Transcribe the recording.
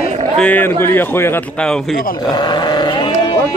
فين قول لي أخويا غتلقاهم فين؟